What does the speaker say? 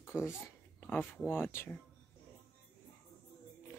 Because of water.